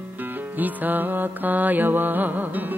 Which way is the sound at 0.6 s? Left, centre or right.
Right.